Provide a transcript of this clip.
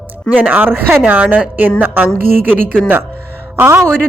ഞാൻ അർഹനാണ് എന്ന് അംഗീകരിക്കുന്ന ആ ഒരു